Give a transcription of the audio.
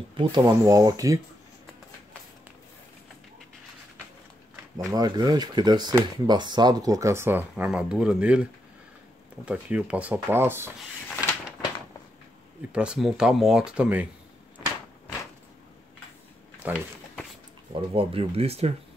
Puta manual aqui. Manual é grande porque deve ser embaçado colocar essa armadura nele. Então tá aqui o passo a passo. E para se montar a moto também. Tá aí. Agora eu vou abrir o blister.